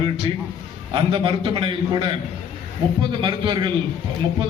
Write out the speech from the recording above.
மகிழ்ச்சி. அந்த மருத்துவமனையில் கூட 30 மருத்துவர்கள் 30.